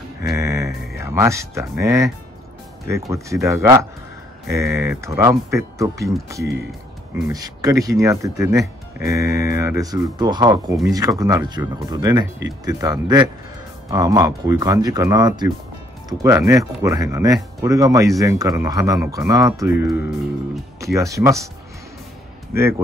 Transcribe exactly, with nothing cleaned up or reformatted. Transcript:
えー、山下ね。で、こちらが、えー、トランペットピンキー。うん、しっかり日に当ててね、えー、あれすると葉はこう短くなるというようなことでね、言ってたんで、あまあこういう感じかなというとこやね、ここら辺がね。これがまあ以前からの花のかなという気がします。で、こ